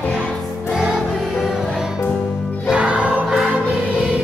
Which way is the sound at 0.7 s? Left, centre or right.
Centre.